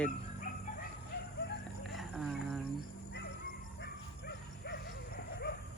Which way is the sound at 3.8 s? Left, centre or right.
Left.